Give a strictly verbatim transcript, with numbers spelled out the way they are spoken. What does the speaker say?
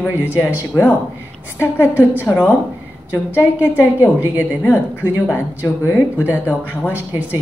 유지하시고요. 스타카토처럼 좀 짧게 짧게 올리게 되면 근육 안쪽을 보다 더 강화시킬 수